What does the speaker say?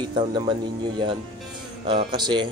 Kita naman ninyo yan kasi.